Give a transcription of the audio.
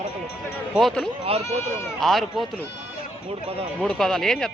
పోతులు? 6 పోతులు, 3 కొదాలు. ఏం చెప్తారు?